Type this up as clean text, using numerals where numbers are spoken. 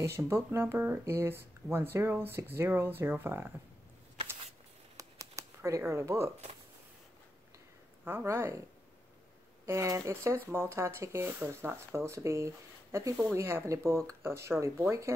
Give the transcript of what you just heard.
Book number is 106005. Pretty early book. All right. And it says multi-ticket, but it's not supposed to be. The people we have in the book are Shirley Boykin.